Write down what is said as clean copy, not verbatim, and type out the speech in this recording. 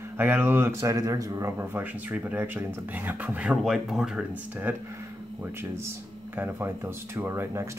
I got a little excited there because we were over Reflections 3, but it actually ends up being a Premier White border instead, which is kind of funny. Those two are right next